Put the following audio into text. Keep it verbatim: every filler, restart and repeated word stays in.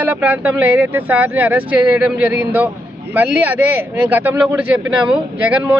ప్రాంతంలో ఏదైతే సార్ని అరెస్ట్ చేయడం జరిగిందో, మళ్ళీ అదే మేము గతంలో కూడా చెప్పినాము, జగన్మోహన్.